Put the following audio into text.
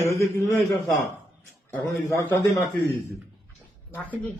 কিছু না, এটা খা। এখন এই শাকটা দিয়ে মাখিয়ে দিয়েছি। মাখিয়ে।